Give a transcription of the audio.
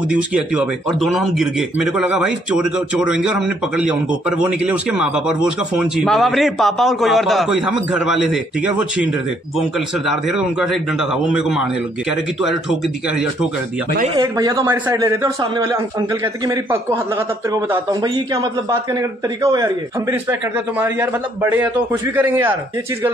दी उसकी एक्टिवा पे और दोनों हम गिर गए। मेरे को लगा भाई चोर चोर होंगे और हमने पकड़ लिया उनको, पर वो निकले उसके माँ बाप और वो उसका फोन छीन माँ बाप नहीं, पापा और कोई और था, कोई था, घर वाले थे, ठीक है, वो छीन रहे थे। वो अंकल सरदार थे तो उनका एक डंडा था, वो मेरे को मारने लग गए, कह रहे कि तू अरे ठोक दिया, ठोक कर दिया। भाई एक भैया तो हमारी साइड ले रहे थे और सामने वाले अंकल कहते कि मेरी पग को हाथ लगा तब तेरे को बताता हूँ। भाई ये क्या मतलब बात करने का तरीका हो यार, ये हम भी रिस्पेक्ट करते हैं तुम्हारी यार, मतलब बड़े हैं तो कुछ भी करेंगे यार, ये चीज गलत।